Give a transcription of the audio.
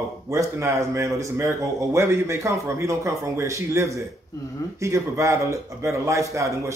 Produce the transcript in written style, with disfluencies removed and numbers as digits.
Westernized man or this American or wherever he may come from, he don't come from where she lives at. Mm-hmm. He can provide a better lifestyle than what